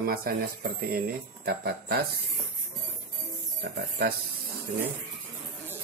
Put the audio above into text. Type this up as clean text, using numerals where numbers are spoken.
Kemasannya seperti ini, dapat tas ini.